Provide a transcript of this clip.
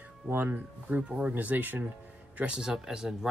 One group or organization dresses up as a